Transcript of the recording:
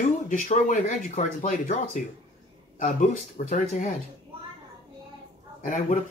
Destroy one of your energy cards and play to draw two. Boost, return it to your hand. And I would have.